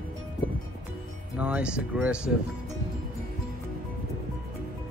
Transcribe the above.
Nice, aggressive.